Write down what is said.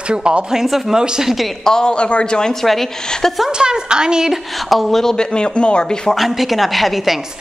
Through all planes of motion, getting all of our joints ready, that sometimes I need a little bit more before I'm picking up heavy things.